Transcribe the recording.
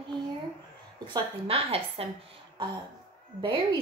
Here. Looks like they might have some berries.